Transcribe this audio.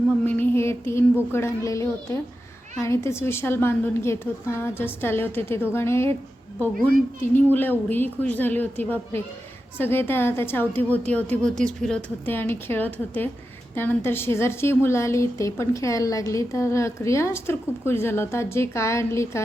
मम्मीने हे तीन बोकड आणलेले होते आणि तेच विशाल बांधून घेत होता. जस्ट आले होते ते दोघांनी. बघून तिन्ही मुलं एवढी खुश झाली होती, बापरे. सगळे त्याच्या अवतीभोवती अवतीभोवतीच फिरत होते आणि खेळत होते. त्यानंतर शेजारची मुलं आली, ते पण खेळायला लागली. तर क्रियांश तर खूप खुश झाला होता, जे काय आणली काय.